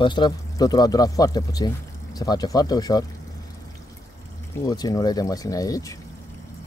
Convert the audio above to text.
Păstrăv, totul a durat foarte puțin, se face foarte ușor. Puțin ulei de măsline aici.